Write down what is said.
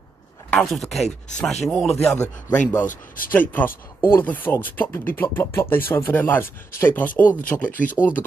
Out of the cave, smashing all of the other rainbows, straight past all of the frogs, plop, plop, plop, plop, plop, they swam for their lives, straight past all of the chocolate trees, all of the